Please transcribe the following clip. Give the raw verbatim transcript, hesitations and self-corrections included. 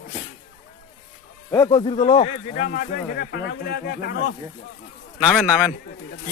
এ কলসির তোলো। নামেন নামেন।